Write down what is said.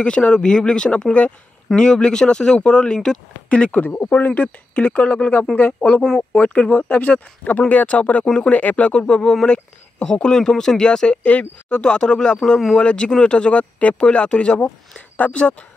Application আৰু view application. আপোনালোকে new application আছে যে, ওপৰৰ লিংকটোত ক্লিক কৰিব। ওপৰৰ লিংকটোত ক্লিক কৰাৰ লগে লগে আপোনালোকে অলপ সময় ৱেইট কৰিব। তাৰপিছত আপোনালোকে ইয়াত চাব পাৰে কোনে কোনে এপ্লাই কৰিব পাৰিব, মানে সকলো ইনফৰ্মেশ্যন দিয়া আছে। এই আঁতৰাবলৈ আপোনাৰ মোবাইলত যিকোনো এটা জেগাত টেপ কৰিলে আঁতৰি যাব। তাৰপিছত।